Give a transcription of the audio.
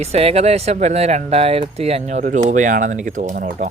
ഏകദേശം വരുന്നത് 2500 രൂപയാണെന്ന് എനിക്ക് തോന്നുന്നു കേട്ടോ.